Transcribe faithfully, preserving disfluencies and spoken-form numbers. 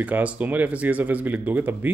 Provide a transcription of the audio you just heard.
विकास तोमर, या फिर C S F S भी लिख दोगे तब भी।